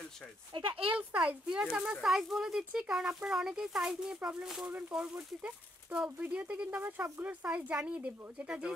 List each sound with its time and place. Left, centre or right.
0.5 s speech: right
1.1 s speech: centre